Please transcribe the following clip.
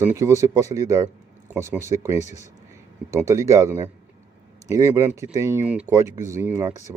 Que você possa lidar com as consequências. Então tá ligado, né? E lembrando que tem um códigozinho lá que você